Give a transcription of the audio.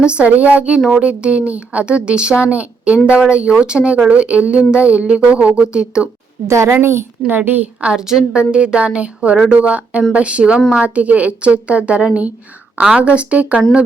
ಸರಿಯಾಗಿ ನೋಡಿದ್ದೀನಿ, ಅದು ದಿಶಾನೇ ಎಂದವಳ ಯೋಚನೆಗಳು ಎಲ್ಲಿಂದ ಎಲ್ಲಿಗೋ ಹೋಗುತ್ತಿತ್ತು. ಧರಣಿ, ನಡಿ, ಅರ್ಜುನ್ ಬಂದಿದ್ದಾನೆ ಹೊರಡುವ ಎಂಬ ಶಿವಂ ಮಾತಿಗೆ ಎಚ್ಚೆತ್ತ ಧರಣಿ ಆಗಷ್ಟೇ ಕಣ್ಣು.